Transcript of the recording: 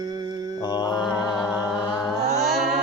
Ah.